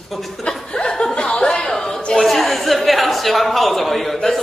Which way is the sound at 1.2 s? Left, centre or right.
Centre.